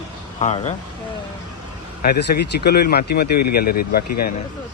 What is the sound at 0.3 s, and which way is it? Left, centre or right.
Speech, left.